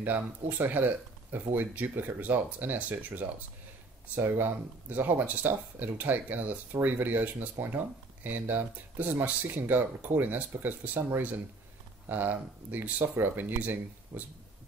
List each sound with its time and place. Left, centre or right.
0.0 s speech: right